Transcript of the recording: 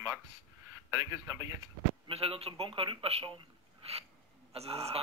Max. Aber jetzt müssen wir zum Bunker rüberschauen. Also das ist